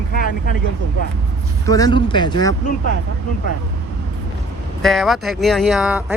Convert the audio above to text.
ค่ามีค่านิยมสูงกว่า ตัวนั้นรุ่น8ใช่ไหมครับ รุ่น8ครับรุ่น8 แต่ว่าแท็กเนี่ยเฮียให้